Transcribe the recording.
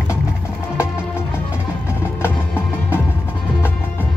(no speech)